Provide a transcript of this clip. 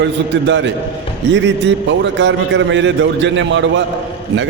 ಕಳುಹಿಸುತ್ತಿದ್ದಾರೆ. ಈ ರೀತಿ ಪೌರ ಕಾರ್ಮಿಕರ ಮೇಲೆ ದೌರ್ಜನ್ಯ ಮಾಡುವ ನಗರ.